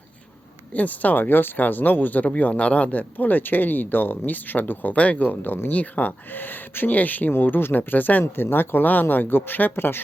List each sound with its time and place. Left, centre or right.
0.7 s speech: left